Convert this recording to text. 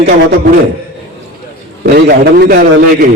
काम आता पुढे आहे. काही गार्डन नाही तयार झाले काही.